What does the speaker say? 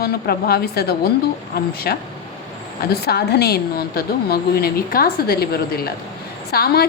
ಪ್ರಭಾವಿಸದ ಒಂದು ಅಂಶ ಅದು ಸಾಧನೆ ಎನ್ನುವಂಥದ್ದು ಮಗುವಿನ ವಿಕಾಸದಲ್ಲಿ ಬರುವುದಿಲ್ಲ. ಅದು ಸಾಮಾಜಿಕ.